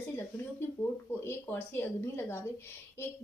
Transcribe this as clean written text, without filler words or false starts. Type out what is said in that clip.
लकड़ियों की बोट को एक ओर से अग्नि लगावे। एक।